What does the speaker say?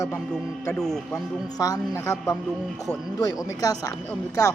บำรุงกระดูกบำรุงฟันนะครับบำรุงขนด้วยโอเมก้า 3 และโอเมก้า